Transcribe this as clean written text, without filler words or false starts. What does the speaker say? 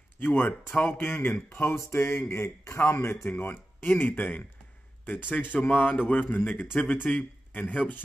You are talking and posting and commenting on anything that takes your mind away from the negativity and helps